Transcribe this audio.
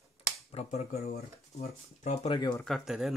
ಪ್ರಾಪರಾಗಿ work ಆಗ್ತಾಯಿದೆ.